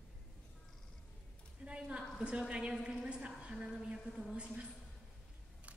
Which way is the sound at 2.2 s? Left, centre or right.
Right.